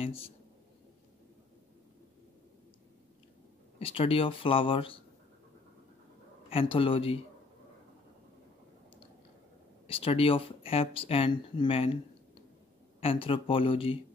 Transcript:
Study of flowers, anthology. Study of apes and man, anthropology.